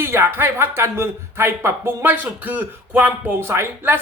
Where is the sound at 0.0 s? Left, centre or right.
Right.